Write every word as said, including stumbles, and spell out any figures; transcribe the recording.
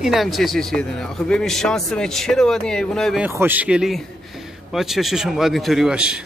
اینم چشش یه دونه. آخه ببین شانس من، چرا باید این حیوانای به این خوشگلی باید چششون باید اینطوری باشه؟